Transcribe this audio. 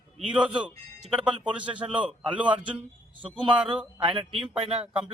ఈ రోజు Chikkadpally police station లో అల్లు అర్జున్, సుకుమార్ ఆయన టీం పైన కంప్లైంట్.